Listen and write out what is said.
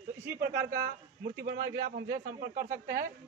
तो इसी प्रकार का मूर्ति बनवाने के लिए आप हमसे संपर्क कर सकते हैं।